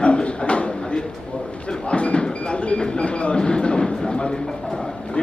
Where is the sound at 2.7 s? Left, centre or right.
Left.